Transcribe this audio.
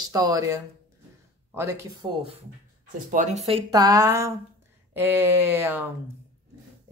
História. Olha que fofo. Vocês podem enfeitar.